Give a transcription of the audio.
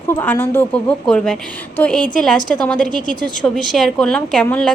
খুব আনন্দ উপভোগ করবেন। তো এই যে লাস্টে তোমাদেরকে কিছু ছবি শেয়ার করলাম, কেমন।